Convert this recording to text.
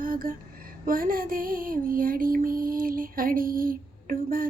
ವನದೇವಿ ಅಡಿ ಮೇಲೆ ಅಡಿಯಿಟ್ಟು.